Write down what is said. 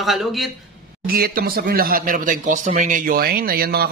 Kalugit. Kamusta po yung lahat? Meron pa tayong customer ngayon. Ayan mga